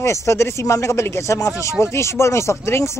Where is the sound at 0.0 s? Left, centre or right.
Left.